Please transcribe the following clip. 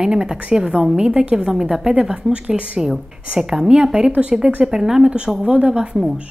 Είναι μεταξύ 70 και 75 βαθμούς Κελσίου. Σε καμία περίπτωση δεν ξεπερνάμε τους 80 βαθμούς.